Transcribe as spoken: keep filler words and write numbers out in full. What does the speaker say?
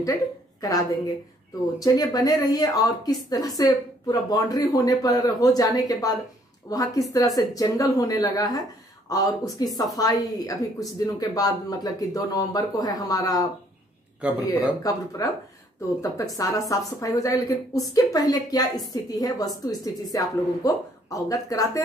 करा देंगे। तो चलिए बने रहिए। और किस तरह से पूरा बाउंड्री होने पर हो जाने के बाद वहां किस तरह से जंगल होने लगा है और उसकी सफाई अभी कुछ दिनों के बाद, मतलब कि दो नवंबर को है हमारा कब्र परब कब्र परब, तो तब तक सारा साफ सफाई हो जाएगा। लेकिन उसके पहले क्या स्थिति है, वस्तु स्थिति से आप लोगों को अवगत कराते हैं।